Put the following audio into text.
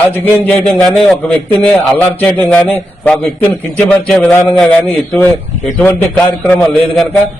రాజకీయం చేయడం కానీ, ఒక వ్యక్తిని అల్లరి చేయడం కానీ, ఒక వ్యక్తిని కించపరిచే విధానంగా కానీ ఎటువంటి కార్యక్రమం లేదు కనుక.